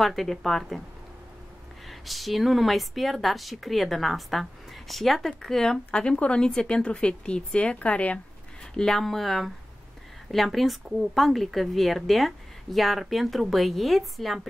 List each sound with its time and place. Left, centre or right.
0.0 s speech: centre
1.9 s a woman's voice: centre; by 8.2 s left
8.7 s speech: centre